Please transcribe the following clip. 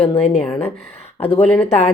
ഒന്ന് തന്നെയാണ്. അതുപോലെ തന്നെ.